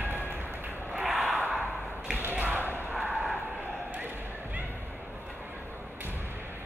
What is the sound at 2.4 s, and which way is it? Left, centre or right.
Music, right.